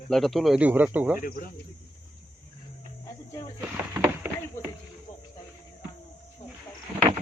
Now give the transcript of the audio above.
লাইটটা তুলো, এদিকে ঘোরা, একটু ঘোরা।